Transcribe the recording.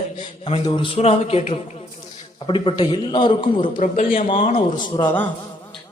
நம்ம இந்த ஒரு சூறாவை கேட்டிருப்போம். அப்படிப்பட்ட எல்லாருக்கும் ஒரு பிரபல்யமான ஒரு சூறா தான்.